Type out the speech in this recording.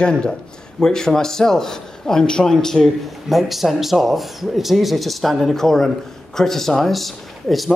Agenda, which for myself I'm trying to make sense of. It's easy to stand in a corner and criticise. It's